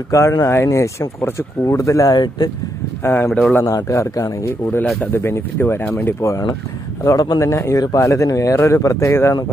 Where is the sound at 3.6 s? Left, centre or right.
Left.